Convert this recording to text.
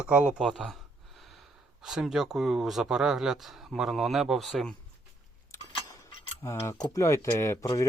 Така лопата. Всім дякую за перегляд, мирного неба всім. Купляйте, провіряйте.